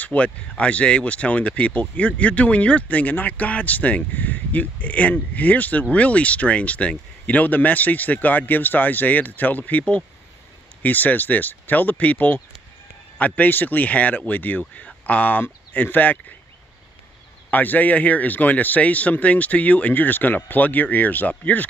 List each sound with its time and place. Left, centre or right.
0.0 s speech: left
17.5 s speech: left